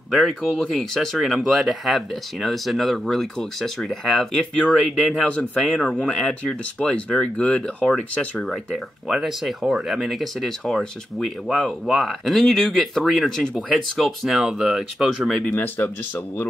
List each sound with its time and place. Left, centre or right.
0.1 s speech: centre
8.4 s speech: centre
15.4 s speech: left